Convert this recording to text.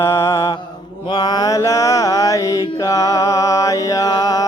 আলাইকা ইয়া।